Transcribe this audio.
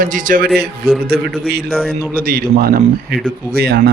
വഞ്ചിച്ചവരെ വെറുതെ വിടുകയില്ല എന്നുള്ള തീരുമാനം എടുക്കുകയാണ്.